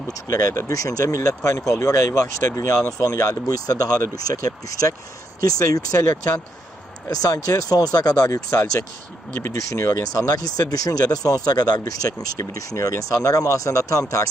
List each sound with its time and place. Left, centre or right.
0.1 s speech: left
1.4 s speech: left
7.1 s speech: left